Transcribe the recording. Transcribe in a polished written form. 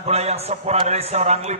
Bola yang sempurna dari seorang.